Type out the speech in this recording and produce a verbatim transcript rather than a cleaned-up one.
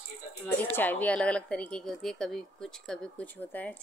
हमारी चाय भी अलग अलग तरीके की होती है, कभी कुछ कभी कुछ होता है।